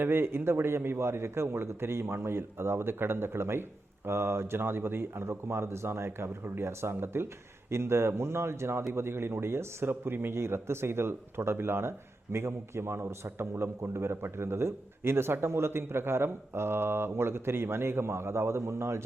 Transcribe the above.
எனவே இந்த விடயம் இவ்வாறு இருக்க உங்களுக்கு தெரியும், அண்மையில் அதாவது கடந்த கிழமை ஜனாதிபதி அனுரகுமார திசாநாயக்க அவர்களுடைய அரசாங்கத்தில் இந்த முன்னாள் ஜனாதிபதிகளினுடைய சிறப்புரிமையை ரத்து செய்தல் தொடர்பிலான மிக முக்கியமான ஒரு சட்டம் மூலம் கொண்டு வரப்பட்டிருந்தது. இந்த சட்டமூலத்தின் பிரகாரம் உங்களுக்கு தெரியும், அநேகமாக அதாவது முன்னாள்